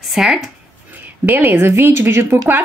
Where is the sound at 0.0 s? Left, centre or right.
Centre.